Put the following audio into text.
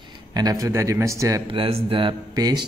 And after that you must press the paste.